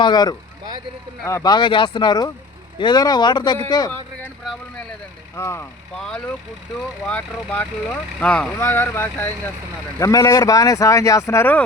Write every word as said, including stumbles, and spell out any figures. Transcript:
గారు ఆ, బాగా చేస్తున్నారు. ఏదైనా వాటర్ తగ్గితే వాటర్ కానీ ప్రాబ్లం ఏం లేదండి. ఆ, పాలు, food, water bottle ఆ. ఉమా గారు బాగా సాయం చేస్తున్నారండి. ఎమ్మెల్యే గారు బాగానే సహాయం చేస్తున్నారు.